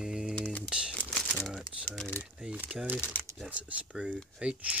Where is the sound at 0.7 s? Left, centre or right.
Centre.